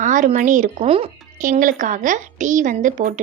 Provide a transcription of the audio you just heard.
6 மணி இருக்கும். எங்களுக்காக டீ வந்து போட்டு.